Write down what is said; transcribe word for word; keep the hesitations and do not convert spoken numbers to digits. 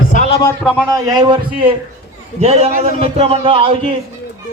सालाबाद प्रमाणे याही वर्षी जय जनार्दन मित्र मंडळ आयोजित.